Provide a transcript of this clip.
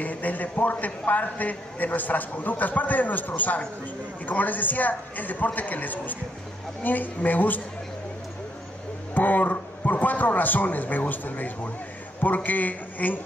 Del deporte parte de nuestras conductas, parte de nuestros hábitos. Y como les decía, el deporte que les guste. A mí me gusta, por cuatro razones me gusta el béisbol. Porque en